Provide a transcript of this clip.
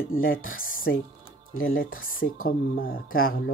Lettre C, les lettres C comme Carlos.